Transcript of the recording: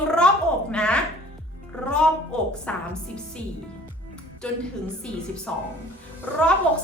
รอบอกนะ รอบอก 34 จนถึง 42 รอบอก